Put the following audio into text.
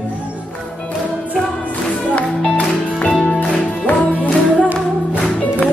Tries to stop walking around.